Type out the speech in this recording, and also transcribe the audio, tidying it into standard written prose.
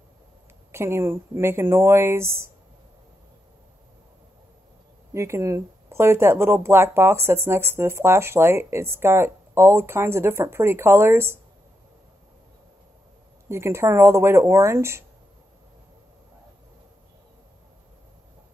Can you make a noise? You can play with that little black box that's next to the flashlight. It's got all kinds of different pretty colors. You can turn it all the way to orange.